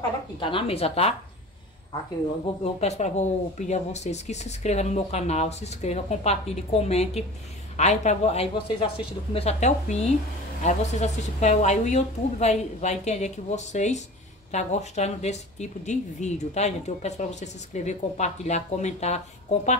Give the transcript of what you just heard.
Aqui, tá na mesa, tá? Aqui eu vou pedir a vocês que se inscrevam no meu canal, se inscreva, compartilhe, comente. Aí vocês assistem do começo até o fim. Aí vocês assistem, aí o YouTube vai entender que vocês tá gostando desse tipo de vídeo, tá, gente? Eu peço pra você se inscrever, compartilhar, comentar, compartilhar.